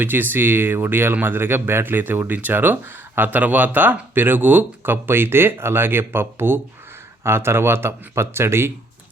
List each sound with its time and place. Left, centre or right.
0.0 s speech: right